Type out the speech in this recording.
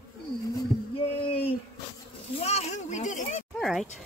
Yay! Wahoo, we did it! All right.